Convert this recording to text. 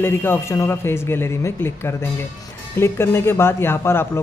Gallery का option होगा, face gallery में क्लिक कर देंगे। क्लिक करने के बाद यहाँ पर आप लोग।